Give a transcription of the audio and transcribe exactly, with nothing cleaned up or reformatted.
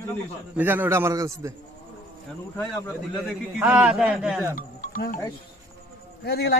মিজান, ওটা আমার কাছে দে। উঠাই আমরা খুলে দেখি কি। হ্যাঁ, দেন দেন।